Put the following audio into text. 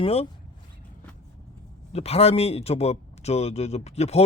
이제 바람이 이게.